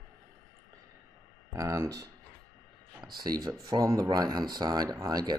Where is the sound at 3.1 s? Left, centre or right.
Right.